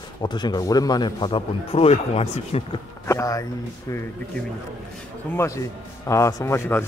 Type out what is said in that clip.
어떠신가요? 오랜만에 받아본 프로의 공 아니십니까? 야, 이 그 느낌이 손맛이. 아, 손맛이 나죠.